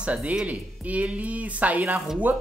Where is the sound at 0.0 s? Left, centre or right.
Right.